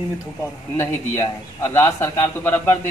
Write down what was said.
हो पा रहा नहीं दिया है। और राज्य सरकार तो बराबर दे।